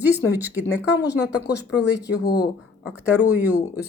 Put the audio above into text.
Звісно, від шкідника можна також пролити його актарою.